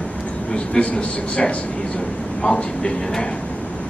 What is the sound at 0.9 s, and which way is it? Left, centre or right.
Speech, left.